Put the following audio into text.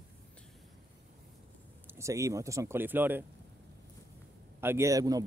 Seguimos, estos son coliflores. Aquí hay algunos